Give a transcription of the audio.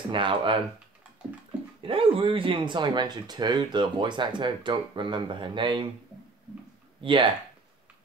Now, you know Rouge in Sonic Adventure 2, the voice actor, don't remember her name. Yeah.